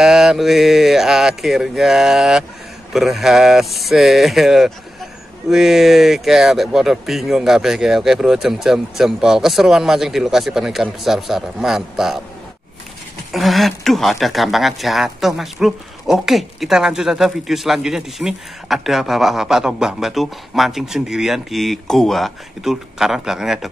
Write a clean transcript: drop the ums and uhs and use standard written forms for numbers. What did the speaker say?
Wih, akhirnya berhasil. Wih, kayak pada bingung kabeh kayak. Oke bro, jam-jam jempol. Keseruan mancing di lokasi pernikahan besar-besar. Mantap. Aduh, ada gampangan jatuh, Mas Bro. Oke, kita lanjut aja video selanjutnya. Di sini ada bapak-bapak atau mbah-mbah tuh mancing sendirian di goa. Itu karena belakangnya ada.